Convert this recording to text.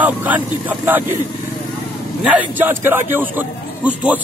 कांड की घटना की न्यायिक जांच करा के उसको उस दोष।